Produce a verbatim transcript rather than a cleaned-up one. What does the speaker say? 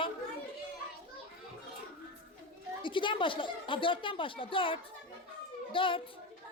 İkiden başla. Ha, dörtten başla. Dört. Dört.